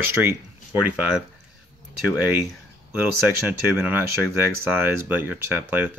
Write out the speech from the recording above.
Street 45 to a little section of tubing. I'm not sure exact size, but you're trying to play with